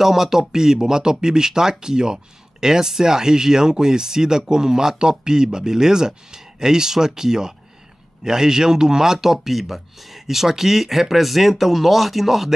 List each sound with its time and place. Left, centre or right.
0.0 s speech: centre